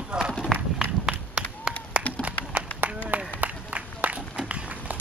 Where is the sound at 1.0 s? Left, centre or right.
Centre.